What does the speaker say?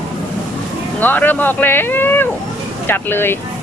เงาะเริ่มออกแล้ว จัดเลย